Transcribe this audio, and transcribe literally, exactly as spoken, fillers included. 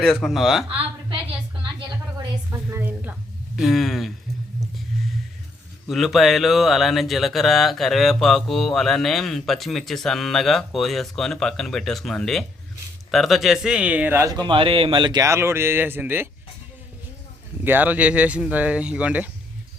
చేసుకుంటున్నావా? Prepare చేసుకున్నా, జీలకర్ర కూడా వేసుకుంటున్నా దీంట్లో. ఉమ్. ఉల్లిపాయలు, అలానే జీలకర్ర, కరివేపాకు, అలానే పచ్చిమిర్చి సన్నగా కోసేసుకొని పక్కన పెట్టేసుకుందండి. తర్వాత వచ్చేసి రాజకుమారి మళ్ళీ గ్యారెలు కూడా చేసేసింది. గ్యారెలు చేసేసింది, ఇగోండి.